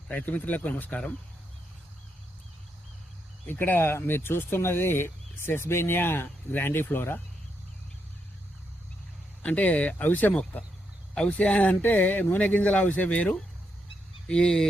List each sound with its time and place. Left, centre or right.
0.1 s speech: left
3.5 s speech: left
9.4 s speech: left
14.3 s speech: centre